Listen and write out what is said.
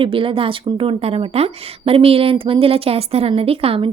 డిబ్బీలో దాచుకుంటూ ఉంటారన్నమాట. మరి మీలో ఎంతమంది ఇలా చేస్తారన్నది కామెంట్.